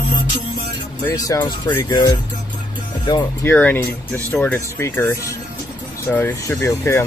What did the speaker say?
Bass sounds pretty good. I don't hear any distorted speakers, so it should be okay on